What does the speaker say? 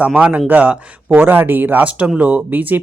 సమానంగా పోరాడి రాష్ట్రంలో బీజేపీ.